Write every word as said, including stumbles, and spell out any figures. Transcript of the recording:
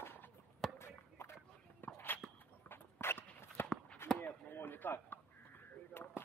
Нет, ну не так.